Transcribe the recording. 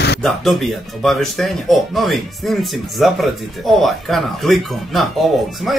Da dobijate obaveštenja o novim snimcima, zapratite ovaj kanal klikom na ovog.